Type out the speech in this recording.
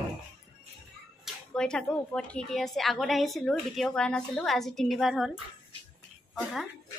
গৈ থাকোঁ ওপৰত কি কি আছে। আগত আহিছিলোঁ, ভিডিঅ' কৰা নাছিলোঁ। আজি তিনিবাৰ হ'ল অহা।